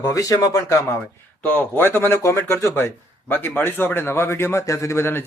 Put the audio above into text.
ભવિષ્યમાં પણ કામ આવે. તો હોય તો મને કોમેન્ટ કરજો ભાઈ. બાકી મળીશું આપણે નવા વિડીયોમાં, ત્યાં સુધી બધાને.